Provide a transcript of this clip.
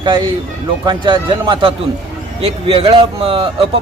काही लोकांच्या जनमतातून एक वेगळा.